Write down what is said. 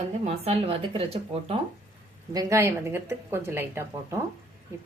வந்து மசாலா வதக்குறச்ச போட்டோம். வெங்காயம் வதங்கிறதுக்கு கொஞ்சம் லைட்டாக போட்டோம்.